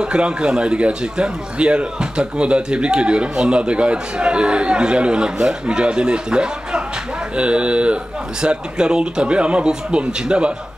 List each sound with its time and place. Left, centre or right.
0.0 s a man's voice: centre